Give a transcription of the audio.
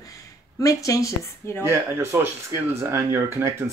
Make changes, you know. Yeah, and your social skills and your connecting.